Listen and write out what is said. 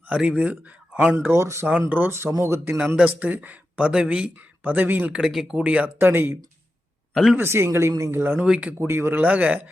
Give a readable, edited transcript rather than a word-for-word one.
அறிவு, ஆன்றோர் சான்றோர், சமூகத்தின் அந்தஸ்து, பதவியில் கிடைக்கக்கூடிய அத்தனை நல் விஷயங்களையும் நீங்கள் அனுபவிக்கக்கூடியவர்களாக.